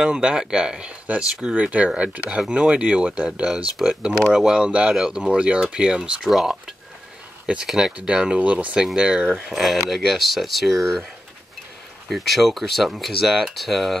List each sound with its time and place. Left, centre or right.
0.0 s speech: centre
3.8 s speech: centre
6.2 s speech: centre
8.1 s speech: centre
8.7 s speech: centre
9.5 s speech: centre
12.1 s speech: centre